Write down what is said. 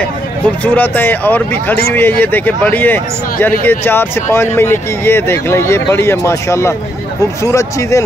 खूबसूरत है और भी खड़ी हुई है। ये देखें बड़ी है, यानी कि 4 से 5 महीने की। ये देख लें, ये बड़ी है माशाल्लाह, खूबसूरत चीज़ें।